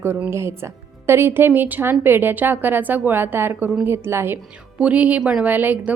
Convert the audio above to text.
करून घ्यायचा. तर इथे मी छान पेढ्याच्या आकाराचा गोळा तयार करून घेतला आहे. पुरी ही बनवायला एकदम